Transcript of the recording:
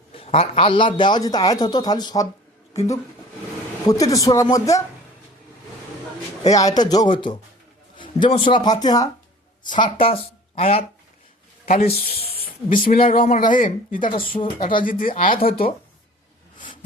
আর আল্লাহ দেওয়া যদি আয়াত হতো তাহলে সব কিন্তু প্রত্যেকটি সূরার মধ্যে এই আয়াতটা যোগ হতো। যেমন সূরা ফাতিহা 60টা আয়াত, তাহলে বিসমিল্লাহির রহমান রাহিম যদি একটা যদি আয়াত হতো।